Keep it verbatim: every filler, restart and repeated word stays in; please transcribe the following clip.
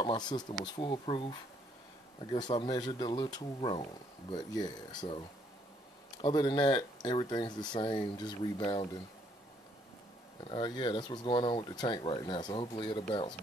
My system was foolproof. I guess I measured a little wrong, but yeah, so other than that, everything's the same, just rebounding. And, uh, yeah, that's what's going on with the tank right now. So hopefully it'll bounce.